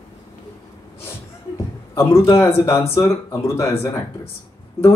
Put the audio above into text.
Amruta as a dancer, Amruta as an actress.